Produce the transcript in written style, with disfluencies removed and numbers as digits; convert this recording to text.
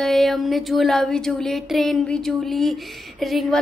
हमने झूला भी झूली, ट्रेन भी झूली, रिंग।